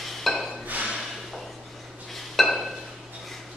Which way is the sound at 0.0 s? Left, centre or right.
Centre.